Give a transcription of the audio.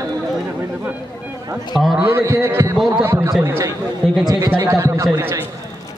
और ये देखिए फुटबॉल का परिचय, एक अच्छे खिलाड़ी का परिचय।